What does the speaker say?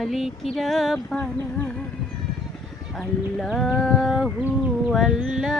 মালিক রাব্বানা, আল্লাহু আল্লাহ।